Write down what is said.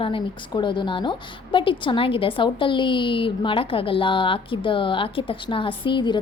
Mix ಕೊಡೋದು ನಾನು. But ಇದು ಚೆನ್ನಾಗಿದೆ. ಸೌಟಲ್ಲಿ ಮಾಡೋಕ್ಕಾಗಲ್ಲ, ಹಾಕಿದ ತಕ್ಷಣ ಹಸಿದಿರುತ್ತೆ.